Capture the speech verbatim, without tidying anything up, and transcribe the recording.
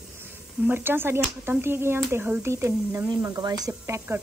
मिर्चां साडियां खत्म थी गईयां ते हल्दी ते नवें मंगवाए से पैकेट।